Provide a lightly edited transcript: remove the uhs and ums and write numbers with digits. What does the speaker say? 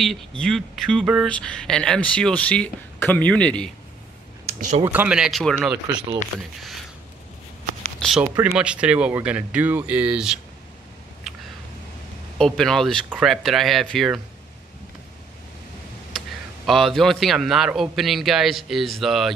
YouTubers and MCOC community. So we're coming at you with another crystal opening. So pretty much today what we're gonna do is open all this crap that I have here. The only thing I'm not opening, guys, is the